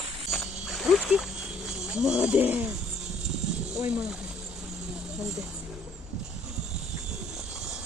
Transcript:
Ручки. Молодець. Ой, молодець. Молодець.